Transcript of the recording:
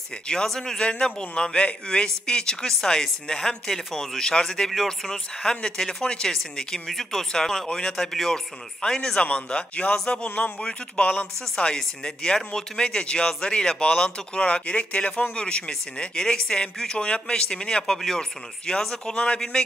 Cihazın üzerinde bulunan ve USB çıkış sayesinde hem telefonunuzu şarj edebiliyorsunuz hem de telefon içerisindeki müzik dosyalarını oynatabiliyorsunuz. Aynı zamanda cihazda bulunan Bluetooth bağlantısı sayesinde diğer multimedya cihazları ile bağlantı kurarak gerek telefon görüşmesini gerekse MP3 oynatma işlemini yapabiliyorsunuz. Cihazı kullanabilmek